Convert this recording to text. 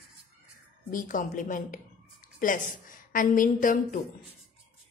B complement plus and min term 2.